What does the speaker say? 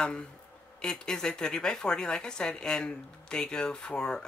It is a 30 by 40, like I said, and they go for